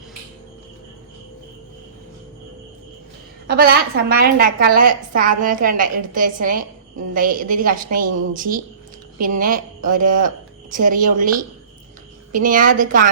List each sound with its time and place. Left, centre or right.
3.4 s a woman's voice: right
12.3 s a woman's voice: right